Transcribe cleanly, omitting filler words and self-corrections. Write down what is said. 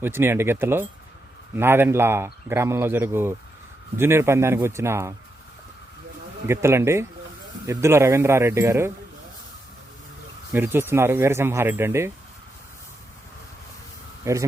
వచ్చినాయండి గిత్తలు. నాదెండ్ల గ్రామంలో జరుగు జూనియర్ పందానికి వచ్చిన గిత్తలండి. ఎద్దుల రవీంద్రారెడ్డి గారు మీరు చూస్తున్నారు. వీరసింహారెడ్డి అండి.